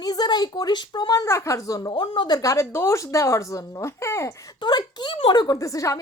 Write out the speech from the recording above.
নিজেরাই করিস প্রমাণ রাখার জন্য, অন্যদের ঘাড়ে দোষ দেওয়ার জন্য। হ্যাঁ, তোরা কি মনে করতেছিস আমি?